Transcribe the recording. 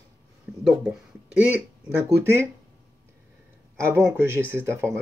Donc bon. Et d'un côté, avant que j'ai cette information,